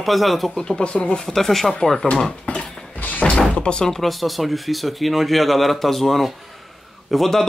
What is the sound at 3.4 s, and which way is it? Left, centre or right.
Door, left.